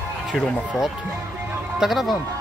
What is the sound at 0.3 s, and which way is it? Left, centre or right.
Speech, centre.